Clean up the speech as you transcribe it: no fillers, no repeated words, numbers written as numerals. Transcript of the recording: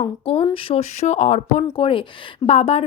কোন শস্য অর্পণ করে বাবার।